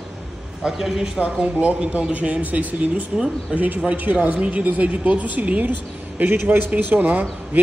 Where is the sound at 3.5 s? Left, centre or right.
Right.